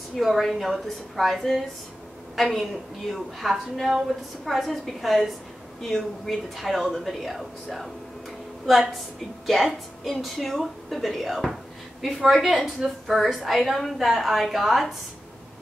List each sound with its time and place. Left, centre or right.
0.2 s speech: centre